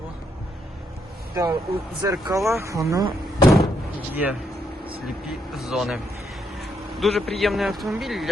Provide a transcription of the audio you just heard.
Да, у дзеркалах воно є сліпі зони. Дуже приємний автомобіль.